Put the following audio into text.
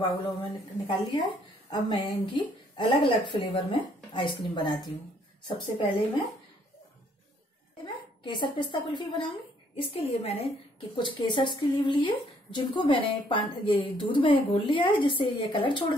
बाउलों में निकाल लिया है। अब मैं इनकी अलग अलग फ्लेवर में आइसक्रीम बनाती हूँ। सबसे पहले मैं केसर पिस्ता कुल्फी बनाऊंगी। इसके लिए मैंने कुछ केसर्स की लीव लिए, जिनको मैंने ये दूध में घोल लिया है, जिससे ये कलर छोड़।